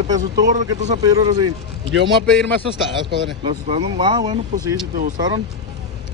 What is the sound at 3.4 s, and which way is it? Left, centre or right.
Speech, right.